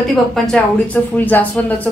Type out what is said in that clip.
गणपती बाप्पांच्या आवडीचं फुल जास्वंदाचं.